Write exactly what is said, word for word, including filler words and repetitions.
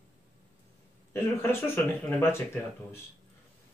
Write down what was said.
Я ж говорю, хорошо, що ніхто не бачить, як ти готуєш.